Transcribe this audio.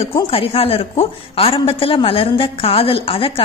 கரிகாலருக்கும் ஆரம்பத்துல மலர்ந்த காதல், அதை